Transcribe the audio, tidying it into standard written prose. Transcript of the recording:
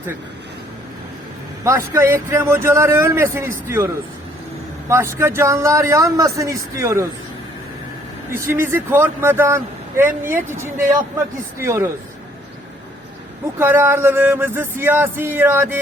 Başka Ekrem hocalar ölmesin istiyoruz. Başka canlar yanmasın istiyoruz. İşimizi korkmadan emniyet içinde yapmak istiyoruz. Bu kararlılığımızı siyasi iradeye